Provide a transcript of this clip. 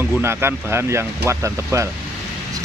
Menggunakan bahan yang kuat dan tebal.